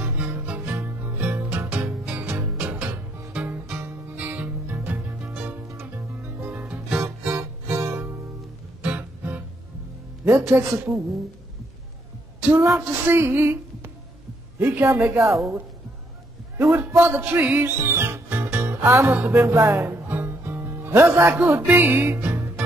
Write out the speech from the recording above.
It takes a fool too long to see. He can't make out. Do it for the trees. I must have been blind as I could be.